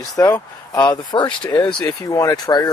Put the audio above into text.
Though, the first is if you want to try your